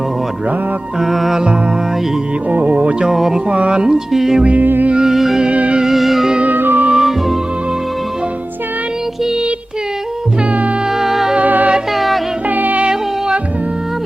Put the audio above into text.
อดรักอาลัยโอ้จอมขวัญชีวิต ฉันคิดถึงเธอตั้งแต่หัวค่ำ